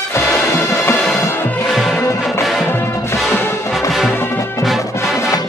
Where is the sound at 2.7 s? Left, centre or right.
Left.